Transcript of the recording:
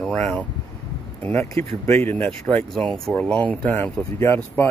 Around, and that keeps your bait in that strike zone for a long time. So if you got a spot